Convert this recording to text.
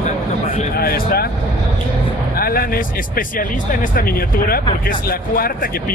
Ahí está. Alan es especialista en esta miniatura porque es la cuarta que pinta.